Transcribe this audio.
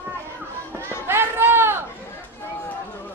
¡Perro!